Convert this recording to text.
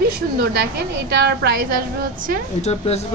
খুবই সুন্দর দেখেন, এটার প্রাইস আসবে হচ্ছে, এটার প্রাইস।